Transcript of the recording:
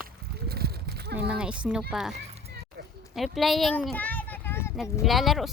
May mga snow pa. They're playing. Naglalaro.